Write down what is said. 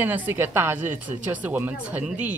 现在是一个大日子，就是我们成立。